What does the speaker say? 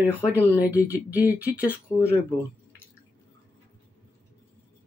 Переходим на диетическую рыбу.